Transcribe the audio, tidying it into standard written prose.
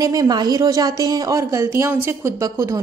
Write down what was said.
में माहिर हो जाते हैं और गलतियां उनसे खुद ब खुद होने।